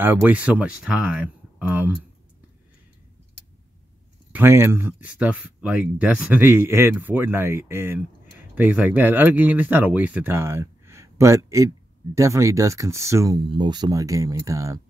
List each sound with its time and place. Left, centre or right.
0.0 s speech: centre
4.3 s speech: centre